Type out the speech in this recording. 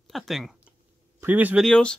That thing. Previous videos,